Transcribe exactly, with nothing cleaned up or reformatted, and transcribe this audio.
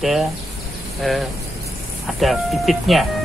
Ada eh, ada bibitnya.